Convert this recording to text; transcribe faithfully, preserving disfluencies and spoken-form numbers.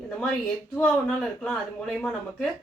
இந்த மாதிரி எதுவாக வேணாலும் இருக்கலாம். அது மூலயமா நமக்கு.